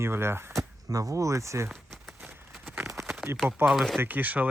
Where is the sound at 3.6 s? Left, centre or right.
Right.